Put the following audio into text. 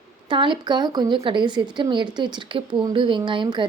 தாளிப்புக்காக கொஞ்சம் கடுகு சேர்த்துட்டு நம்ம எடுத்து வச்சுருக்க பூண்டு, வெங்காயம்,